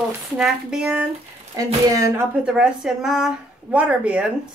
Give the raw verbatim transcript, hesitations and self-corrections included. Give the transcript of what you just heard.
Snack bin, and then I'll put the rest in my water bin.